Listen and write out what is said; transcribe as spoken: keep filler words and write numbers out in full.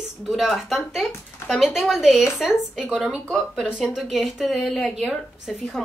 Dura bastante. También tengo el de Essence, económico, pero siento que este de L A Girl se fija.